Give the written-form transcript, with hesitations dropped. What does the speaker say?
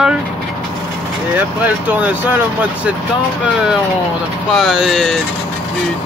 Et après le tournesol, au mois de septembre, on fera du